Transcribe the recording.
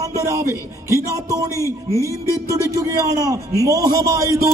രാവിൽ കിനാത്തോണി നീന്തി തുടിക്കുകയാണ് മോഹമായി.